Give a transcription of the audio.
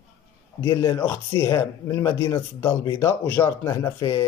ديال الأخت سهام من مدينة الدار البيضاء وجارتنا هنا في.